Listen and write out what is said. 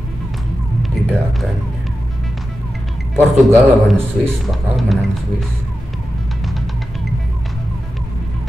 Tidak akan. Portugal lawan Swiss bakal menang Swiss.